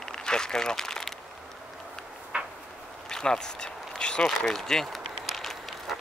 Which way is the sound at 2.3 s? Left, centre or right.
Right.